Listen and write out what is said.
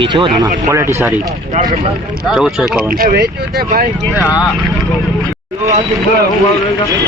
છે ધાણા, ક્વોલિટી સારી, 1451.